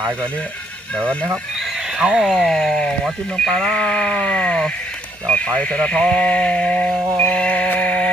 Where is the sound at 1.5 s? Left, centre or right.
Centre.